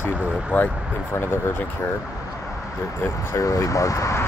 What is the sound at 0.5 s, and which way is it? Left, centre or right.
Speech, left.